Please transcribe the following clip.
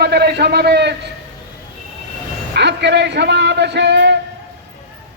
আমাদের এই সমাবেশ, আজকের এই সমাবেশে।